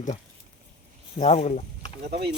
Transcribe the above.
ஞாபகம் இல்லை.